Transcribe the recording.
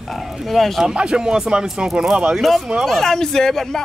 Ah, m pa janm wè w ansanm a misye ankò non, papa. Rive sou mwen, papa. Non, m pa la misye, but m pa.